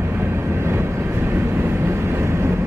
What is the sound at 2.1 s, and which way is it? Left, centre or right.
Vehicle, right.